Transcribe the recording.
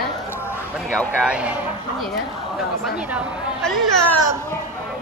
Bánh gạo cay. Bánh gì nữa? Còn bánh gì đâu? Bánh.